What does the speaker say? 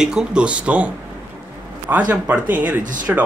अलैकुम दोस्तों, आज हम पढ़ते हैं रजिस्टर्ड।